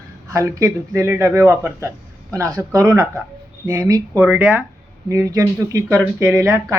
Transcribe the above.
हलके धुतलेले डबे वापरतात, पण असं करू नका. नेहमी कोरड्या, निर्जंतुकीकरण केलेल्या.